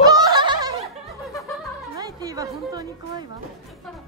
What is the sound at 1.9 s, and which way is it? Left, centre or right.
A woman's voice, centre.